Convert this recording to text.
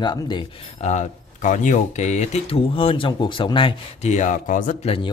Ngẫm để có nhiều cái thích thú hơn trong cuộc sống này thì có rất là nhiều.